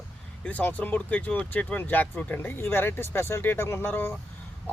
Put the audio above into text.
ఇది సంవత్సరం పొడుగు వచ్చేటువంటి జాక్ ఫ్రూట్ అండి. ఈ వెరైటీ స్పెషాలిటీ ఏంటనుకుంటున్నారు?